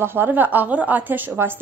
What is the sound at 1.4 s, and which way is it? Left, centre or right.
Speech, right.